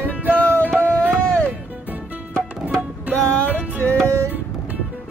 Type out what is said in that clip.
Doorway. About a.